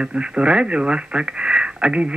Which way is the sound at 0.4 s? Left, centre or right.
Centre.